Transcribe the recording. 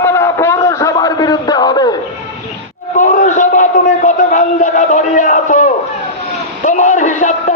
পৌরসভার বিরুদ্ধে হবে। পৌরসভা তুমি কতখান জায়গা ধরিয়ে আছো, তোমার হিসাবটা।